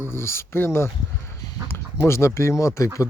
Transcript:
спина. Можна піймати і.